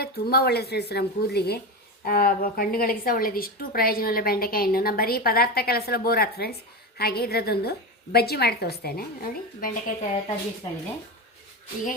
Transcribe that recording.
ತುಂಬ ಒಳ್ಳೇದು ಫ್ರೆಂಡ್ಸ್ ನಮ್ಮ ಕೂದಲಿಗೆ, ಕಣ್ಣುಗಳಿಗೆ ಸಹ ಒಳ್ಳೇದು. ಇಷ್ಟು ಪ್ರಯೋಜನ ಇಲ್ಲ ಬೆಂಡೆಕಾಯಿ ಹಣ್ಣು. ನಾನು ಬರೀ ಪದಾರ್ಥ ಕೆಲಸ ಎಲ್ಲ ಬೋರ್ ಆಯ್ತು ಫ್ರೆಂಡ್ಸ್. ಹಾಗೆ ಇದರದ್ದೊಂದು ಬಜ್ಜಿ ಮಾಡಿ ತೋರಿಸ್ತೇನೆ ನೋಡಿ. ಬೆಂಡೆಕಾಯಿ ತೆಗೆದಿಟ್ಕೊಂಡಿದೆ ಈಗ.